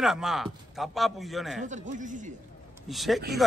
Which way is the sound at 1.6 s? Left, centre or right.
Right.